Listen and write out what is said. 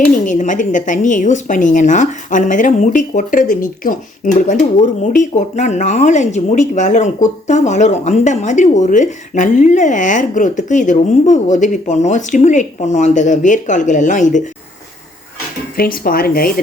நீங்கள் இந்த மாதிரி இந்த தண்ணியை யூஸ் பண்ணீங்கன்னா அந்த மாதிரி முடி கொட்டுறது நிற்கும். உங்களுக்கு வந்து ஒரு முடி கொட்டினா 4-5 முடிக்கு வளரும், கொத்தாக வளரும். அந்த மாதிரி ஒரு நல்ல ஹேர் க்ரோத்துக்கு இது ரொம்ப உதவி பண்ணும், ஸ்டிமுலேட் பண்ணும் அந்த வேர்க்கால்கள் எல்லாம். இது ஃப்ரெண்ட்ஸ் பாருங்கள், இது.